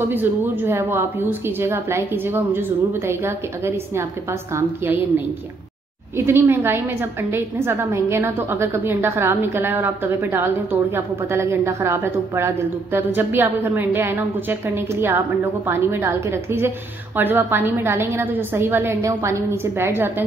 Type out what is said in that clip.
भी ज़रूर जो है वो आप यूज़ कीजिएगा, अप्लाई कीजिएगा और मुझे ज़रूर बताइएगा कि अगर इसने आपके पास काम किया या नहीं किया। इतनी महंगाई में जब अंडे इतने ज़्यादा महंगे हैं ना, तो अगर कभी अंडा ख़राब निकला है और आप तवे पे डाल दें तोड़ के, आपको पता लगे अंडा ख़राब है तो बड़ा दिल दुखता है। तो जब भी आपके घर में अंडे आए ना, उनको चेक करने के लिए आप अंडों को पानी में डाल के रख लीजिए और जब आप पानी में डालेंगे ना तो जो सही वाले अंडे हैं वो पानी में नीचे बैठ जाते हैं।